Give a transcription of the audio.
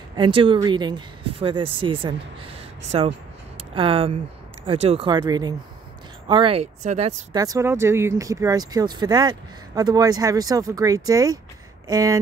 And do a reading for this season. So, I'll do a card reading. All right, so that's what I'll do. You can keep your eyes peeled for that. Otherwise, have yourself a great day. And